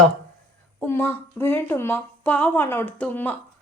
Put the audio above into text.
ഉമ്മ വേണ്ടുമ്മ, പാവാണ് അവിടുത്തെ ഉമ്മ.